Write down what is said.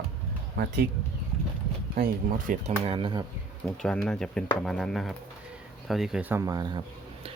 มา trig ให้ MOSFET ทำงานนะครับ วงจรน่าจะเป็นประมาณนั้นนะครับ เท่าที่เคยซ่อมมานะครับ